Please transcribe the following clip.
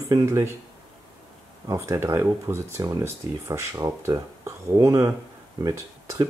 Empfindlich. Auf der 3 Uhr Position ist die verschraubte Krone mit